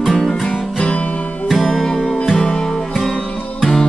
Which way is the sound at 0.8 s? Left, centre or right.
Left.